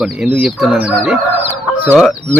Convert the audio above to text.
ఎందుకు చెప్తున్నాను అనేది. సో.